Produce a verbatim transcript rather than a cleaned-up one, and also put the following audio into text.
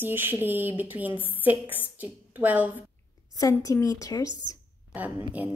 Usually between six to twelve centimeters um, in.